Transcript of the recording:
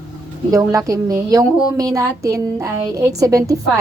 Yung Lucky Me. Yung Humi natin ay 875.